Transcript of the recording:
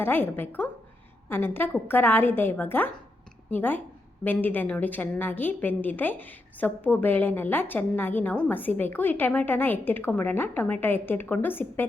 ಥರ ಇರಬೇಕು. ಆನಂತರ ಕುಕ್ಕರ್ ಆರಿದೆ ಇವಾಗ. ಈಗ ಬೆಂದಿದೆ ನೋಡಿ, ಚೆನ್ನಾಗಿ ಬೆಂದಿದೆ. ಸೊಪ್ಪು ಬೇಳೆನೆಲ್ಲ ಚೆನ್ನಾಗಿ ನಾವು ಮಸಿಬೇಕು. ಈ ಟೊಮೆಟೊನ ಎತ್ತಿಟ್ಕೊಂಬಿಡೋಣ. ಟೊಮೆಟೊ ಎತ್ತಿಟ್ಕೊಂಡು ಸಿಪ್ಪೆ.